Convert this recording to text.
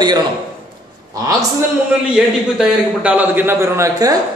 Oxygen முன்னிலையில் ATP தயாரிக்கப்பட்டால் அதுக்கு என்ன பேருனாக்க?